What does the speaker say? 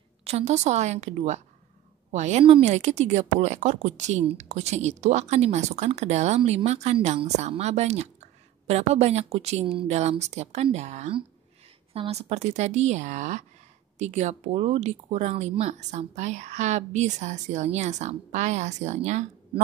Contoh soal yang kedua. Wayan memiliki 30 ekor kucing. Kucing itu akan dimasukkan ke dalam 5 kandang sama banyak. Berapa banyak kucing dalam setiap kandang? Sama seperti tadi ya, 30 dikurang 5 sampai habis hasilnya, sampai hasilnya 0.